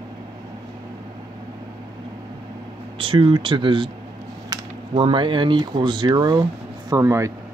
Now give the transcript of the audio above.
2 to the, where my n equals 0 for my